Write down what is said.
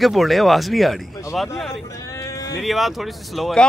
के बोल रहे हैं, आवाज नहीं आ रही। आवाज नहीं आ रही? मेरी आवाज थोड़ी सी स्लो है।